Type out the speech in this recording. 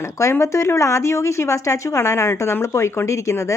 കോയമ്പത്തൂരിലുള്ള Adiyogi Shiva statue കാണാനാണ് കേട്ടോ നമ്മൾ പോയിക്കൊണ്ടിരിക്കുന്നത്.